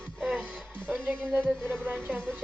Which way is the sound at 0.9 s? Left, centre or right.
Right.